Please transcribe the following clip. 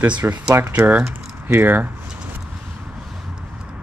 This reflector here.